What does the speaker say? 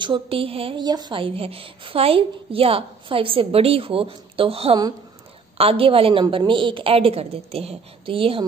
छोटी है या 5 है। 5 या 5 से बड़ी हो तो हम आगे वाले नंबर में एक ऐड कर देते हैं। तो ये हम।